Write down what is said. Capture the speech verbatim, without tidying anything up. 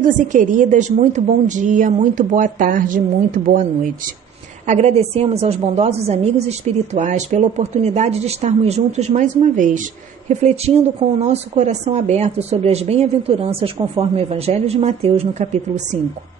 Queridos e queridas, muito bom dia, muito boa tarde, muito boa noite. Agradecemos aos bondosos amigos espirituais pela oportunidade de estarmos juntos mais uma vez, refletindo com o nosso coração aberto sobre as bem-aventuranças conforme o Evangelho de Mateus no capítulo cinco.